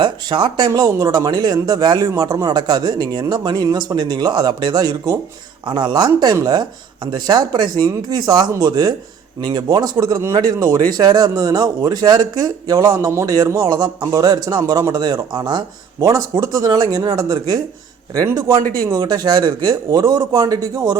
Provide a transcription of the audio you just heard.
Short டைமில் உங்களோட மணியில் எந்த வேல்யூ மாற்றமும் நடக்காது. நீங்கள் என்ன மணி இன்வெஸ்ட் பண்ணியிருந்தீங்களோ அது அப்படியே தான் இருக்கும். ஆனால் லாங் டைமில் அந்த share price increase ஆகும்போது நீங்கள் போனஸ் கொடுக்குறதுக்கு முன்னாடி இருந்த ஒரே ஷேராக இருந்ததுன்னா ஒரு ஷேருக்கு எவ்வளோ அந்த அமௌண்ட் ஏறுமோ அவ்வளோதான். 50 ரூபா இருந்துச்சுன்னா 50 ரூபா மட்டும் தான் ஏறும். ஆனால் போனஸ் கொடுத்ததுனால இங்கே என்ன நடந்திருக்கு, ரெண்டு குவான்டிட்டி உங்கள்கிட்ட ஷேர் இருக்குது. ஒரு ஒரு குவான்டிட்டிக்கும் ஒரு